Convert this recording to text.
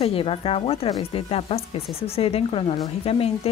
Se lleva a cabo a través de etapas que se suceden cronológicamente.